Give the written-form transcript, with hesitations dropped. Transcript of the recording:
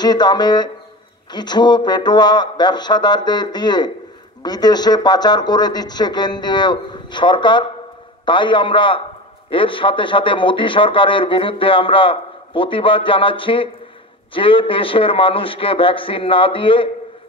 দামে কিছু পেটোয়া ব্যবসাদারদের দিয়ে বিদেশে পাচার করে দিচ্ছে কেন্দ্রীয় সরকার। তাই আমরা এর সাথে সাথে মোদী সরকারের বিরুদ্ধে আমরা প্রতিবাদ জানাচ্ছি, যে দেশের মানুষকে ভ্যাকসিন না দিয়ে।